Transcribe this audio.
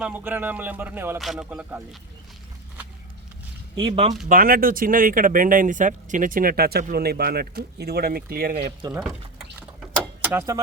మా ముగ్గురు అన్నదమ్ముల నెంబర్ ఉన్నాయి, ఎవరికన్నా ఒకళ్ళకి కాల్ చేయండి. ఈ బానట్ చిన్నగా ఇక్కడ బెండ్ అయింది సార్. చిన్న చిన్న టచ్అప్లు ఉన్నాయి బానట్కు. ఇది కూడా మీకు క్లియర్గా చెప్తున్నా. కస్టమర్.